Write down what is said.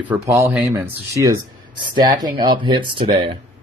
For Paul Heyman. So she is stacking up hits today.